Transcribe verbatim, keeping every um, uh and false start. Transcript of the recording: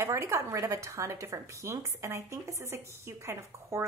I've already gotten rid of a ton of different pinks, and I think this is a cute kind of coral.